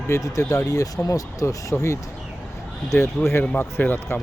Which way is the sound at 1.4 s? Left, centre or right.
Left.